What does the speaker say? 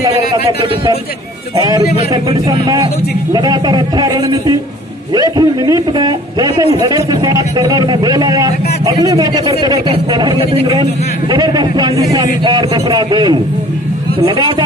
Level का competition और ये कंपटीशन में लगातार अच्छा रणनीति, एक ही मिनट में जैसे ही हेडर के साथ कॉर्नर में गोल आया, अगले मौके पर जबरदस्त ओवरलैपिंग रन, जबरदस्त ट्रांजिशन और दूसरा गोल। तो लगातार।